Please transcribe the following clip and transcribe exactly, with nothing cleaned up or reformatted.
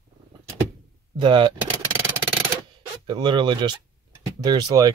that it literally just, there's like